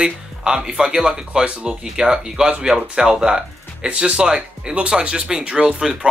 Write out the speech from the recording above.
If I get like a closer look, you guys will be able to tell that it's just like, it looks like it's just been drilled through the